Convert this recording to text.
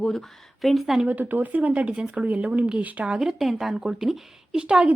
Friends, ನಾನಿವತ್ತು ತೋರಿಸಿರುವಂಥ ಡಿಸೈನ್ಸ್ಗಳು ಎಲ್ಲವೂ ನಿಮಗೆ ಇಷ್ಟ ಆಗಿರುತ್ತೆ ಅಂತ ಅಂದ್ಕೊಳ್ತೀನಿ. ಇಷ್ಟ ಆಗಿ.